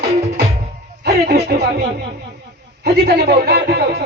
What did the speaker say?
અરે દુષ્ટ પાપી, હજી તને બહુ લાડથી કહું છું.